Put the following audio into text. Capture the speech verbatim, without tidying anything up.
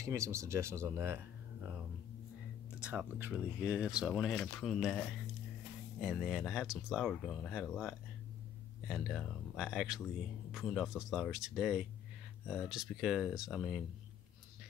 Give me some suggestions on that. Um, the top looks really good, so I went ahead and pruned that. And then I had some flowers growing. I had a lot, and um, I actually pruned off the flowers today, uh, just because, I mean,